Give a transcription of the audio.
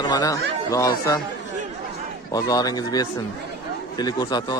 Mana xudo olsa bozoringiz bersin. Teleko'rsatuv.